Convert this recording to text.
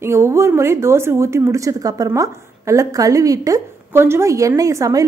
நீங்கள் ஒவ்வொரு முறையும் தோசை ஊற்றி முடிச்சதுக்கப்புறமா நல்லா கழுவிட்டு கொஞ்சமாக எண்ணெயை சமையல்